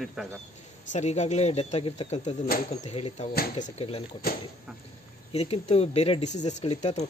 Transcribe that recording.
ನೀಡ್ತಾ ಇದ್ದಾರೆ. ಸರ್, ಈಗಾಗಲೇ ಡೆತ್ ಆಗಿರ್ತಕ್ಕಂಥದ್ದು 4 ಅಂತ ಹೇಳಿ ತಾವು ಅಂಕೆ ಸಂಖ್ಯೆಗಳನ್ನು ಕೊಟ್ಟಿದ್ರಿ. ಇದಕ್ಕಿಂತ ಬೇರೆ ಡಿಸೀಸಸ್ಗಳಿತ್ತ ಅಥವಾ?